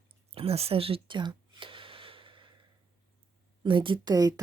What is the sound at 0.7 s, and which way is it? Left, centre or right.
Speech, right.